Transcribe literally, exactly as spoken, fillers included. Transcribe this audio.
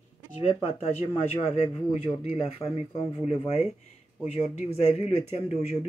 Je vais partager ma joie avec vous aujourd'hui, la famille, comme vous le voyez. Aujourd'hui, vous avez vu le thème d'aujourd'hui.